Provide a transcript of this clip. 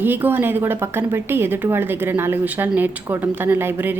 Ego అనేది కూడా పక్కన పెట్టి ఎదుటి వాళ్ళ దగ్గర నాలుగు విషయాలు నేర్చుకోవడం, తన లైబ్రరీ.